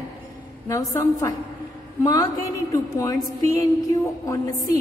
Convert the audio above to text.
Now sum 5. Mark any 2 points P and Q on a sheet.